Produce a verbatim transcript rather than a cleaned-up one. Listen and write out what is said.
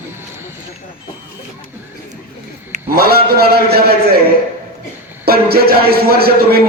मला तुम्हाला विचारायचंय, पंचेचाळीस वर्ष तुम्ही.